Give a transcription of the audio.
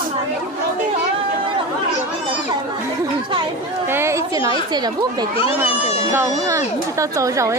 Thế ít chuyện nói ít chuyện là bút để tiếng mà đâu ha, tao trâu rồi.